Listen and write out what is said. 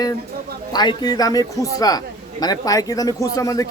পাইকারি দামে খুচরা, মানে পাইকারি দামে খুচরা মানে।